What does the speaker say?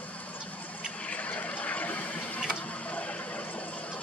(no speech)